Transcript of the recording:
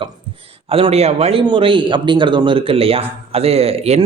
அதனுடைய வழிமுறை அப்படிங்கிறது ஒன்று இருக்குது இல்லையா, அது என்ன?